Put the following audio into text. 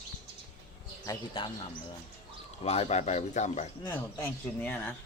ให้พี่ตั้มนำเลย ไปไปไปพี่ตั้มไป เนี่ยผมแต่งชุดเนี้ยนะ